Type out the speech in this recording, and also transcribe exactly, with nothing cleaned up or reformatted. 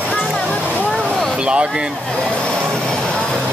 Vlogging.